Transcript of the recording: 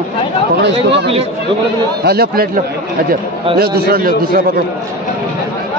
पकड़ो इसको, पकड़ो। हाँ लो प्लेट लो। अच्छा लो दूसरा, लो दूसरा पकड़ो।